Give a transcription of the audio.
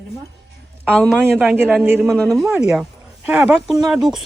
Almanya'dan gelen Neriman Hanım var ya. Ha bak bunlar 90.